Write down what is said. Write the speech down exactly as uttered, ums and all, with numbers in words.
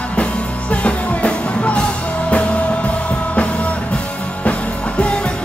Sleeping with my clothes on. I came.